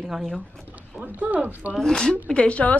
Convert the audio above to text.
On you. What the fuck? Okay, show